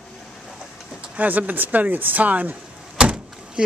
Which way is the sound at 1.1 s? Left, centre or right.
Right.